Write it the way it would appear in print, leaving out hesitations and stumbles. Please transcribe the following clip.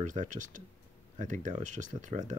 Or is that just, I think that was just the thread that